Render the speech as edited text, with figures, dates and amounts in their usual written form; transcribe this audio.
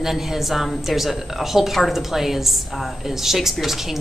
And then his there's a whole part of the play is Shakespeare's King.